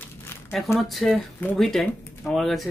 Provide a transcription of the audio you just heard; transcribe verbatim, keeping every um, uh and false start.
এখন হচ্ছে movie time. আমার কাছে।